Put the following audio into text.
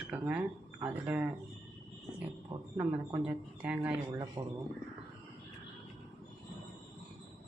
இருக்காங்க. அதில் போட்டு நம்ம கொஞ்சம் தேங்காயை உள்ளே போடுவோம்.